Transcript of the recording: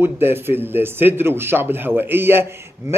في الصدر والشعب الهوائية.